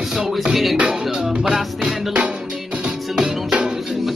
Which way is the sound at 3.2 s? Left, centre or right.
Right.